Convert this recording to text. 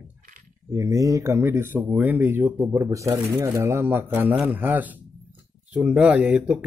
Ini kami disuguhin di YouTuber besar ini adalah makanan khas Sunda, yaitu.